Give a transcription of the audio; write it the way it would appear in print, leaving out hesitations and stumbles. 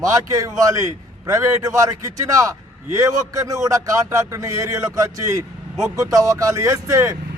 మాకే ఇవ్వాలి. ప్రైవేటు వారికి ఇచ్చిన ఏ ఒక్కరిని కూడా కాంట్రాక్టర్ని ఏరియాలోకి వచ్చి బొగ్గు తవ్వకాలు వేస్తే.